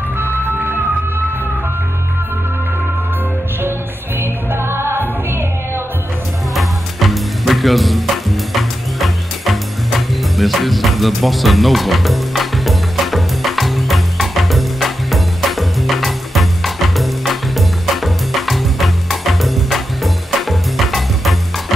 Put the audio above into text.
Because this is the bossa nova.